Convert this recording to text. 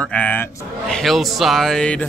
At Hillside.